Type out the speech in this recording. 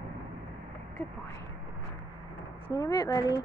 Good boy. See you in a bit, buddy.